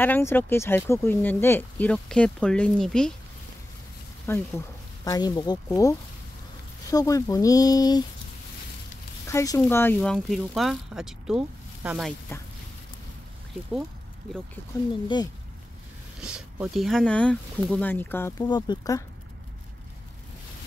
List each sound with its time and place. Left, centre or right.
0.0 s speech: centre
4.3 s speech: centre
9.3 s speech: centre
16.2 s speech: centre